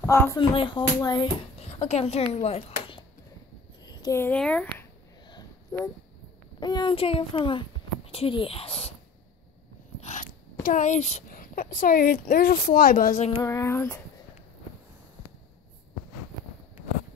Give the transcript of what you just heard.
Off in my hallway. Okay, I'm turning the light on. Okay, there. I'm checking for my 2DS. Guys, sorry, there's a fly buzzing around.